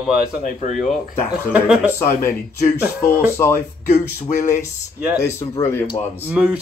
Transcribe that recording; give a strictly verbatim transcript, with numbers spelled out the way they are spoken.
Words, don't they, Brew York? Absolutely. So many. Juice Forsyth, Goose Willis. Yeah. There's some brilliant ones. Moose.